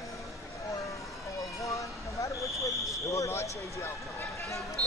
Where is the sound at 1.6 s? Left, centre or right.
Left.